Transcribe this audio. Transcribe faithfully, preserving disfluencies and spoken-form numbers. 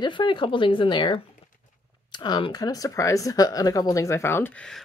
Did find a couple things in there. Um, kind of surprised at a couple things I found.